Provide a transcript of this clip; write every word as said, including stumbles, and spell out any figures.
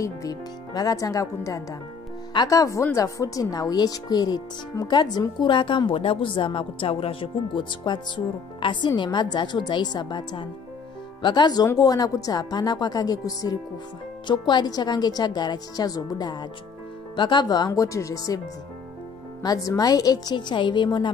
Ibvepi? Vakatanga kundandama. Akabvunza futi nhau yechikwereti. Mukadzi mukuru akamboda kuzama kutaura zvekugotsi kwatsuro, asi nhema dzacho dzaisabatana. Vakazongoona kuti hapana kwakange kusiri kufa, chokwadi chakange chagara chichazobuda hacho. Vakabva vangoti zvese bvu. Madzimai echechi aivemo.